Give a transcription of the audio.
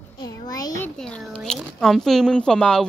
And what are you doing? I'm filming for my.